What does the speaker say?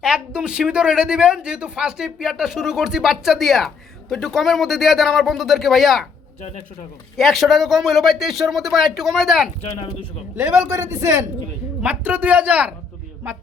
একদম সীমিত রেটে দিবেন, যেহেতু ফার্স্টে পেয়ারটা শুরু করছি বাচ্চা দিয়া, তো একটু কমের মধ্যে দিয়ে দেন আমার বন্ধুদেরকে ভাইয়া। যান 100 টাকা কম। 100 টাকা কম হইলো ভাই, 2300-র মধ্যে ভাই একটু কমাই দেন। যান আরো 200 কম। লেভেল করে দিছেন। জি ভাই। মাত্র 2000। মাত্র 2000।